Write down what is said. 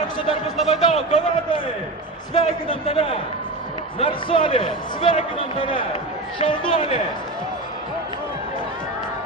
Dar bus labai daug, Donatai! Sveikinam tave! Narsuoli, sveikinam tave! Šaunuoli!